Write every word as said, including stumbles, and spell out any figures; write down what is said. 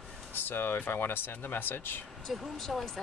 So if I want to send a message. To whom shall I send?